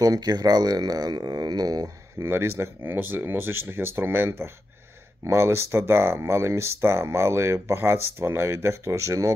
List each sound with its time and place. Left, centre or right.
0.0 s speech: right
2.2 s speech: right